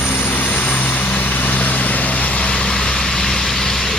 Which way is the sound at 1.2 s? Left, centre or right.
Left.